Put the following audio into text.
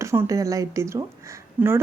Fountain ಎಲ್ಲ ಇಟ್ಟಿದ್ರು. ನೋಡೋ.